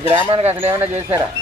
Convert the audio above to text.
గ్రామానికి అసలు ఏమైనా చేశారా?